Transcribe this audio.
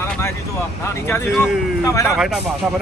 哪里去住啊？然后你家去住大排档吧，大排档。